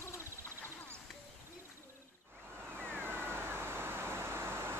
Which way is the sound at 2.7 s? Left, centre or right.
Right.